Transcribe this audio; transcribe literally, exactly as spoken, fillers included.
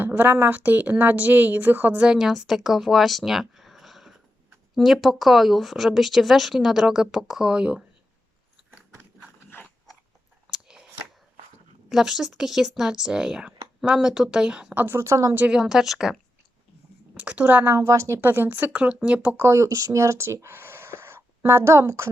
W ramach tej nadziei wychodzenia z tego właśnie niepokojów, żebyście weszli na drogę pokoju. Dla wszystkich jest nadzieja. Mamy tutaj odwróconą dziewiąteczkę, która nam właśnie pewien cykl niepokoju i śmierci ma domknąć.